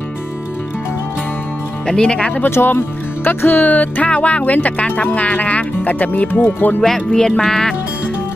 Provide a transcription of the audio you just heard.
และนี่นะคะท่านผู้ชมก็คือถ้าว่างเว้นจากการทำงานนะคะ ก็จะมีผู้คนแวะเวียนมา